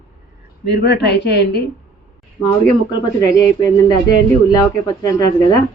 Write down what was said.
మీరు కూడా ట్రై చేయండి. మామిడికాయ ముక్కల పచ్చడి రెడీ అయిపోయిందండి. అదే అండి ఉల్లావకాయ పచ్చడి అంటారు కదా.